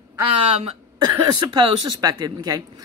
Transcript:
Supposed, suspected, okay.